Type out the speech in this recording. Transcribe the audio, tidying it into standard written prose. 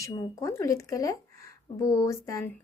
Mumkin улитка lar. Bu o'zidan.